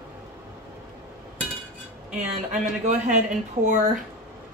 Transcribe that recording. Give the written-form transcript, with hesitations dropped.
And I'm going to go ahead and pour